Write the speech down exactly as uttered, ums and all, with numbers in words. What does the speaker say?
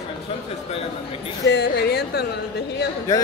El sol se estallan las mejillas. Se revientan las mejillas. Ya.